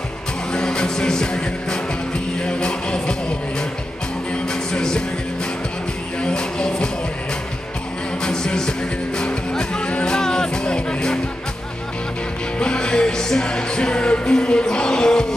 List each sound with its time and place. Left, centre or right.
0.5 s music: centre
4.3 s music: centre
6.2 s music: centre
8.2 s music: centre
12.5 s music: centre